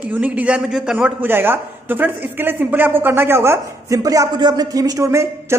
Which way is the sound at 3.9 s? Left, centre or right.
Right.